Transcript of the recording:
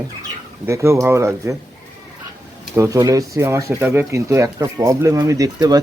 দেখেও ভালো লাগছে। তো চলে এসেছি আমার সেটআপে, কিন্তু একটা প্রবলেম আমি দেখতে পাচ্ছি।